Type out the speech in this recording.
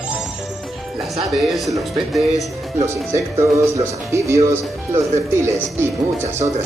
Las aves, los peces, los insectos, los anfibios, los reptiles y muchas otras.